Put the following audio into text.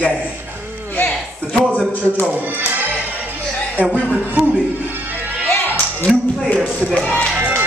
Game. The doors of the church open. And we're recruiting new players today.